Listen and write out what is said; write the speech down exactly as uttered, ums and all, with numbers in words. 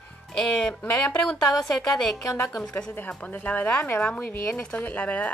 Eh, me habían preguntado acerca de qué onda con mis clases de japonés. La verdad me va muy bien, estoy la verdad.